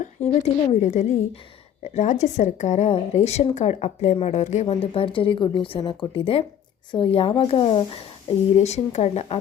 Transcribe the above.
ಇವತ್ತಿನ ವಿಡಿಯೋದಲ್ಲಿ ರಾಜ್ಯ ಸರ್ಕಾರ ration card apply ಮಾಡೋರಿಗೆ ಒಂದು ಭರ್ಜರಿ ಗುಡ್ ನ್ಯೂಸನ್ನು ಕೊಟ್ಟಿದೆ. ಸೊ ಯಾವಾಗ ಈ ರೇಷನ್ ಕಾರ್ಡ್ನ